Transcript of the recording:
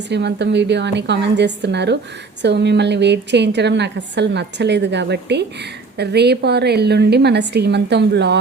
శ్రీమంతం వీడియో అని కామెంట్ చేస్తున్నారు. సో మిమ్మల్ని వెయిట్ చేయించడం నాకు అస్సలు నచ్చలేదు కాబట్టి రేపు ఆర్ ఎల్లుండి మన శ్రీమంతం వ్లాగ్.